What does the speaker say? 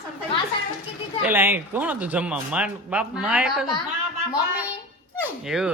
વાસણ ઉટકી દીધા. એટલે અહીં કોણ હતું જમવા? માં બાપ માં એક હતું? મમ્મી. એવું.